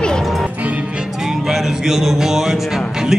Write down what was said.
2015 Writers Guild Awards.